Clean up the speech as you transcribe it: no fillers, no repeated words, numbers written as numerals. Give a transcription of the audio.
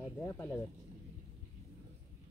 দে পাইলে যাচ্ছে।